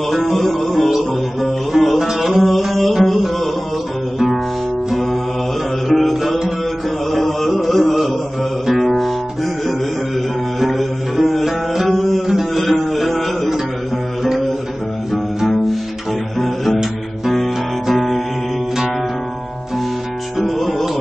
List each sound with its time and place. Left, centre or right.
0.1 s music: centre
4.9 s music: centre
7.1 s carnatic music: centre
7.9 s mantra: centre
8.7 s music: centre
11.9 s music: centre
15.4 s cello: centre
16.3 s music: centre
20.3 s music: centre